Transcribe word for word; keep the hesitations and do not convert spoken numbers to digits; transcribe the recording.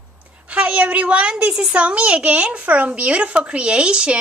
Hi everyone, this is Omi again from Beautiful Creation.